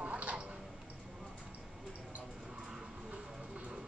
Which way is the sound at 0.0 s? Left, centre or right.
Right.